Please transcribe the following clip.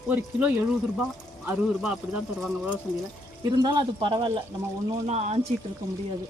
ஒரு கிலோ 70 ரூபா 60 ரூபா அப்படி தான் தருவாங்க உழவர் சந்தையில். இருந்தாலும் அது பரவாயில்ல, நம்ம ஒன்று ஒன்றா ஆஞ்சிட்டு இருக்க முடியாது.